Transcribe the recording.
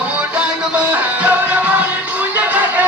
डांग में।